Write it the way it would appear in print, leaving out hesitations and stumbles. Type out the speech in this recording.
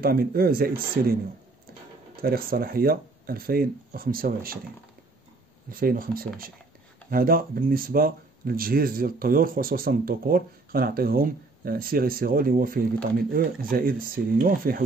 Vitamine E زائد السيلينيوم. تاريخ الصلاحية 2025 2025. هذا بالنسبة للتجهيز ديال الطيور خصوصا الذكور، غنعطيهم سيغي سيرو اللي هو فيه vitamine E زائد السيلينيوم فيه.